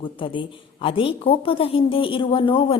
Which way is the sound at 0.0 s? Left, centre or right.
Left.